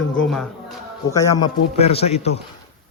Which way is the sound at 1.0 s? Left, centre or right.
Centre.